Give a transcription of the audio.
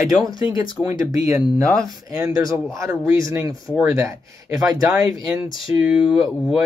I don't think it's going to be enough, and there's a lot of reasoning for that. If I dive into what